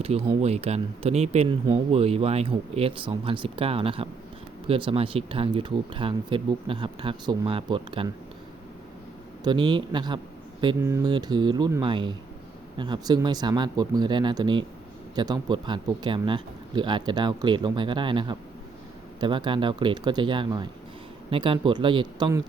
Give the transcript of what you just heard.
ถือหัวเว่ยกัน ตัวนี้เป็นหัวเว่ย Y6s 2019 นะครับ เพื่อนสมาชิกทาง YouTube ทาง Facebook นะครับ ทักส่งมาปลดกัน ตัวนี้นะครับเป็นมือถือรุ่นใหม่นะครับ ซึ่งไม่สามารถปลดมือได้นะ ตัวนี้จะต้องปลดผ่านโปรแกรมนะ หรืออาจจะ downgrade ลงไปก็ได้นะครับ แต่ว่าการ downgrade ก็จะยากหน่อย ในการปลดเราจะต้อง